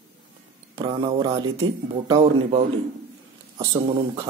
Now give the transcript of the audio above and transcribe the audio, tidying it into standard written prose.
प्राणावर आले ते बोटावर निभावले असं म्हणून.